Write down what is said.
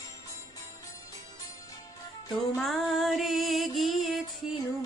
তোমারে গিয়েছিনু।